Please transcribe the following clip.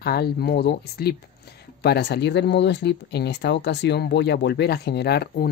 al modo sleep. Para salir del modo sleep, en esta ocasión voy a volver a generar una